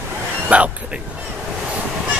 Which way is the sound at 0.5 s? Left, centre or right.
Right.